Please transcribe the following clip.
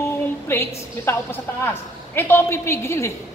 Plates, may tao pa sa taas. Ito ang pipigil eh.